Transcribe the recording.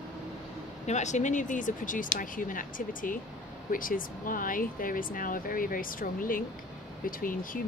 Now actually many of these are produced by human activity, which is why there is now a very, very strong link between human